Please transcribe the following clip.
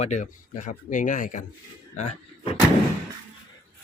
ว่าเดิมนะครับ ง่ายๆกันนะ